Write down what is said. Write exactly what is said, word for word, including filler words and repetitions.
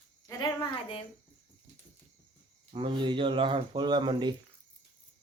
હર હર મહાદેવ. મંજુ જો લહણ ફોલવા માંડી.